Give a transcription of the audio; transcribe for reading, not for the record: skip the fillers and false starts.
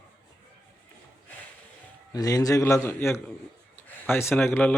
যে যেগুলো ইয়ে পাইছেন এগুলো।